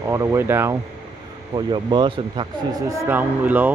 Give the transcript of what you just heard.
All the way down for your bus and taxis is down below.